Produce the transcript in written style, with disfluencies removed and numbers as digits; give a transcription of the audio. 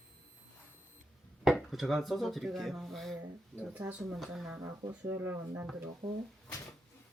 제가 써서 드릴게요. 들어가는 거예요. 저 자수 먼저 나가고 수요일날 원단 들어오고.